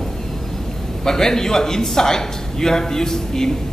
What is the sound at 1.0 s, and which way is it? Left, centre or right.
A man's voice, centre.